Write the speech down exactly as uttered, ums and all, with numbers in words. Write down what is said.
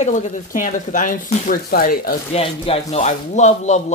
Take a look at this canvas because I am super excited. Again, you guys know I love, love, love.